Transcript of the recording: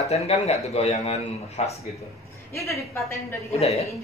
Paten kan nggak tuh goyangan khas gitu? Ya udah dipaten, udah Udah ya?